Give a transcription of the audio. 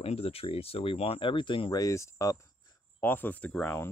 Into the tree. So we want everything raised up off of the ground.